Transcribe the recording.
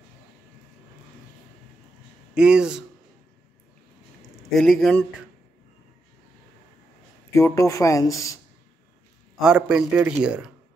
Is elegant Kyoto fans are painted here.